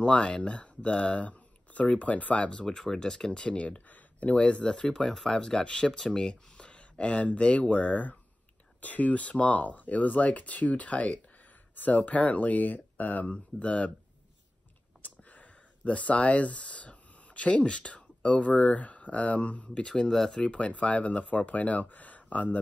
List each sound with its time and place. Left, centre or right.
0.0 s speech: left
4.4 s speech: left
4.9 s speech: centre; by 13.3 s left
13.3 s speech: left
15.0 s a sound: left
18.7 s speech: left
19.9 s speech: centre
20.4 s speech: left